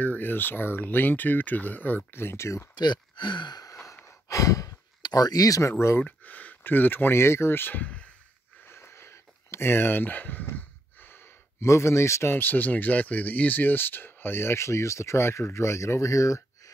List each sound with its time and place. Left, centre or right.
0.0 s speech: left
2.7 s speech: left
3.6 s sigh: left
5.0 s speech: left
6.0 s speech: centre
8.6 s speech: left